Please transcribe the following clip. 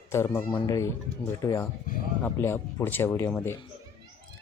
तर मग मंडळी, भेटूया आपल्या पुढच्या व्हिडिओमध्ये.